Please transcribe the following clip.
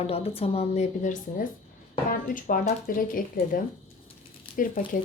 Bardağı da tamamlayabilirsiniz. Ben 3 bardak direkt ekledim. Bir paket.